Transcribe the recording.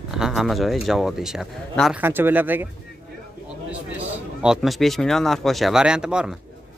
Aha, hamma joyi javob deyishyapti. Narxi qancha bo'lyapti aka? 65. 65 million narx qo'yishyapti. Varianti bormi?